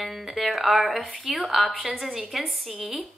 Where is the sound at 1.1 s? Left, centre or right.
Centre.